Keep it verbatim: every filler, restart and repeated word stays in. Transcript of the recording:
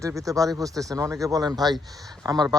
এর ভিতরে বাড়ি খুঁজতেছেন, অনেকে বলেন ভাই আমার।